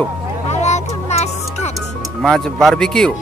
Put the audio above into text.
আমরা এখন মাছ খাচ্ছি। মাছ বারবিকিউ।